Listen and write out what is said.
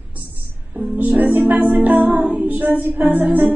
On choisit pas ses parents, on choisit pas sa famille.